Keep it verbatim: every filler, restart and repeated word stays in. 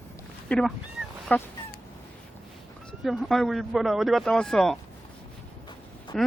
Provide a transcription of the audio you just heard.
이리 와. 가서. 이리 와. 아이고, 이뻐라. 어디 갔다 왔어?